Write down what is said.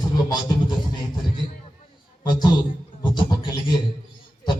ಮಾಧ್ಯಮದ ಸ್ನೇಹಿತರಿಗೆ ಮತ್ತು ಮುದ್ದು ಮಕ್ಕಳಿಗೆ.